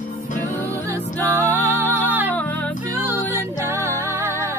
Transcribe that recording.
Through the storm, through the night.